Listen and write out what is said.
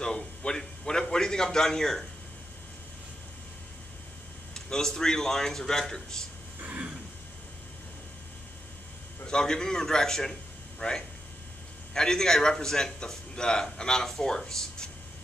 So what do you think I've done here? Those three lines are vectors. So I'll give them a direction, right? How do you think I represent the amount of force?